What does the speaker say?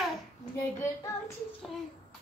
Ne kadar çirkin.